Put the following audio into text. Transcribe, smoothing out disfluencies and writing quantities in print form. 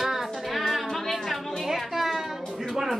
Maun Eka, maun Eka. Eka.